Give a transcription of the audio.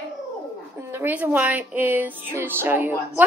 And the reason why is to show you what